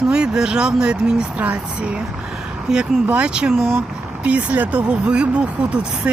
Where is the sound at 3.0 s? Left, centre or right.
Right.